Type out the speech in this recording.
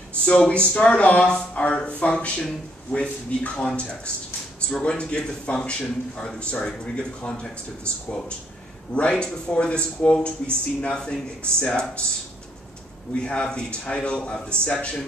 So we start off our function with the context. So we're going to give the function, or sorry, we're going to give the context of this quote. Right before this quote, we see nothing except we have the title of the section.